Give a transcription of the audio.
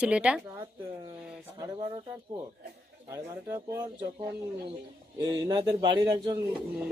ছিল এটা? রাত 12:30টার পর, 12:30টার পর যখন এনাদের বাড়ির একজন।